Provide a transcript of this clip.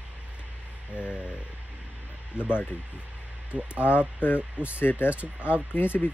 Laboratory की। तो आप उससे टेस्ट आप कहीं से भी।